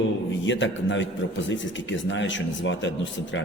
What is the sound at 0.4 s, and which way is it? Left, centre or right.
A man's voice, left.